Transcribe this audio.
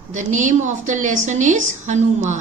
The name of the lesson is Hanuman.